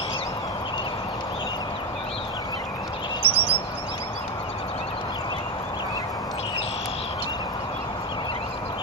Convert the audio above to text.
(no speech)